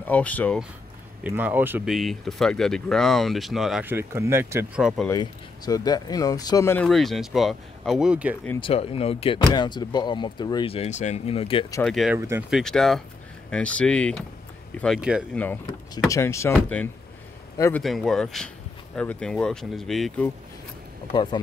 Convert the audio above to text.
Also, it might also be the fact that the ground is not actually connected properly. So that, so many reasons, but I will get into, get down to the bottom of the reasons and, you know, try to get everything fixed out and see if I get to change something. Everything works. Everything works in this vehicle, apart from